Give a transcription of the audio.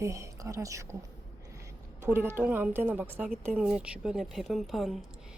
깔아주고, 보리가 똥을 아무데나 막 싸기 때문에 주변에 배변판